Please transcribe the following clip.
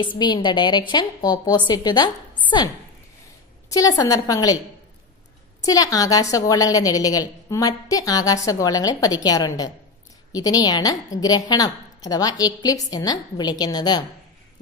Be in the direction opposite to the sun. ചില സന്ദർഭങ്ങളിൽ ചില ആകാശഗോളങ്ങളുടെ നിഴലുകൾ മറ്റ് ആകാശഗോളങ്ങളിൽ പതിക്കാറുണ്ട്. ഇതിനെയാണ് ഗ്രഹണം അഥവാ എക്ലിപ്സ് എന്ന് വിളിക്കുന്നത്.